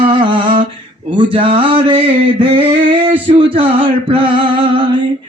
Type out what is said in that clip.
উজারে দেশ উজাড় প্রায়।